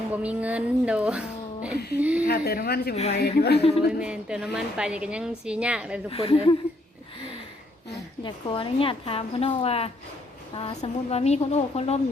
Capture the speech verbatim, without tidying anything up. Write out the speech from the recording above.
บ่มีเงินโด ค่าเติมน้ำมันสิบ่ไหวกันอยู่ โอ้ยแม่นเติมน้ำมันไปนี่ก็ยังสิยากเลยทุกคนเลย อยากขออนุญาตถามเพิ่นเนาะว่า อ่าสมมุติว่ามีคนโอ้คนล้ม